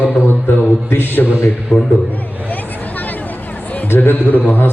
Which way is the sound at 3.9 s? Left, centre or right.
Left.